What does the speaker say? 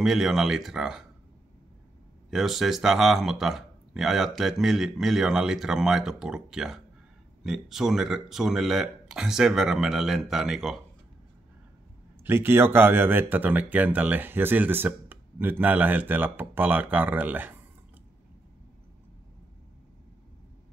Miljoona litraa. Ja jos ei sitä hahmota, niin ajattelee, että miljoona litran maitopurkkia, niin suunnilleen sen verran meidän lentää niinku liki joka yö vettä tonne kentälle, ja silti se nyt näillä helteillä palaa karrelle.